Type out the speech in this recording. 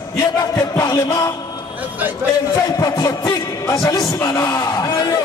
Yeba ke parlement éveil patriotique bazali nsima na.